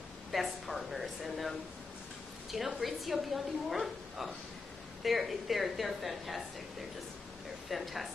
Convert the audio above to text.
Best partners. And do you know Fabrizio Biondi-Mora? Oh, they're fantastic. They're fantastic.